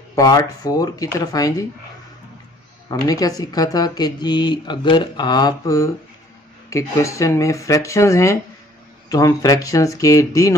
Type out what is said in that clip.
Part 4 की तरफ आए जी। हमने क्या सीखा था कि जी अगर आप के क्वेश्चन में फ्रैक्शंस हैं तो हम फ्रैक्शंस के।